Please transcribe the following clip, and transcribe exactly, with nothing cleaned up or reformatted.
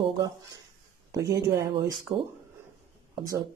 होगा, तो ये जो है वो इसको ऑब्जर्व।